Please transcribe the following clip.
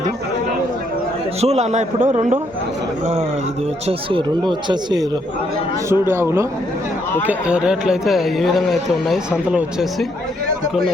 సూలు అన్న ఇప్పుడు రెండు, ఇది వచ్చేసి రెండు వచ్చేసి సూడి ఆవులు. ఓకే, రేట్లు అయితే ఈ విధంగా అయితే ఉన్నాయి సంతలో వచ్చేసి. ఇంకొన్ని.